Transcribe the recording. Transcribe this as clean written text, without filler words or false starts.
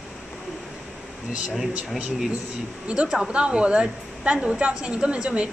你想强行给自己，你都找不到我的单独照片，你根本就没。